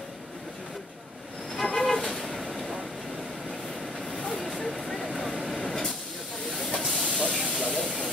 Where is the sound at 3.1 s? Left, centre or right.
Centre.